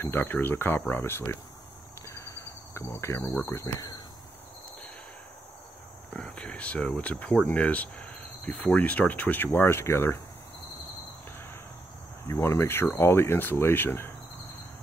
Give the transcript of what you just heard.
Conductor is a copper, obviously. Come on, camera, work with me. Okay, so what's important is before you start to twist your wires together, you want to make sure all the insulation